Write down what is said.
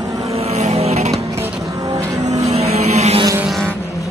(no speech)